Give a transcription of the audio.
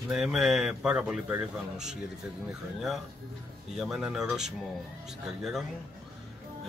Ναι, είμαι πάρα πολύ περήφανος για τη φετινή χρονιά. Για μένα είναι ορόσημο στην καριέρα μου.